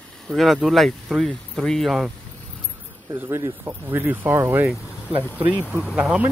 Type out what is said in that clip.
We're gonna do like three on. It's really, really far away. Like three, like how many?